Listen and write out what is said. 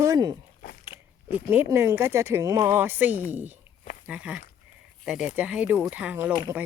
ขึ้น อีกนิดนึงก็จะถึงม.4 นะคะ แต่เดี๋ยวจะให้ดูทางลงไป